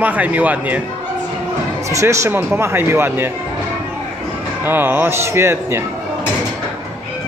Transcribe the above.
Pomachaj mi ładnie. Słyszysz, Szymon? Pomachaj mi ładnie. O, świetnie.